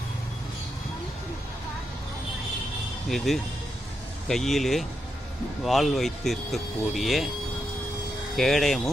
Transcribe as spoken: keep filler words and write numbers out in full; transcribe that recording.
இது கையிலே வாள் வைத்து இருக்கக்கூடிய கேடயமும்.